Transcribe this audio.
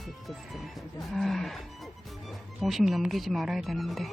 아, 50 넘기지 말아야 되는데.